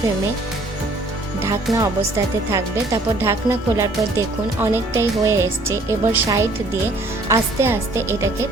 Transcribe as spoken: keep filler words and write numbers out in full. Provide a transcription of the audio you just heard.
ফ্লেমে ঢাকনা অবস্থাতে থাকবে। তারপর ঢাকনা খোলার পর দেখুন অনেকটাই হয়ে এসছে। এবার সাইড দিয়ে আস্তে আস্তে এটাকে।